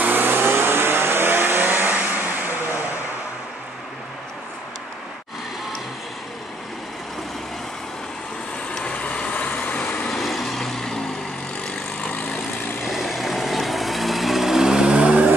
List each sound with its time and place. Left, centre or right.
0.0 s vehicle: right
8.8 s vehicle: left
10.0 s vehicle: centre
12.8 s vehicle: centre; by 15.3 s right